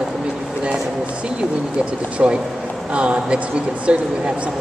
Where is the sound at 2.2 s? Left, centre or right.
Centre.